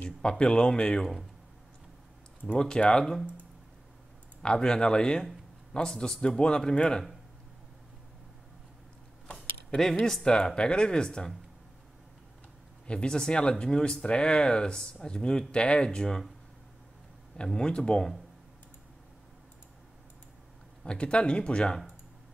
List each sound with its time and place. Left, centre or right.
0.2 s speech: centre
2.6 s speech: centre
4.4 s speech: centre
9.8 s speech: centre
12.8 s speech: left
17.5 s speech: centre
20.8 s speech: left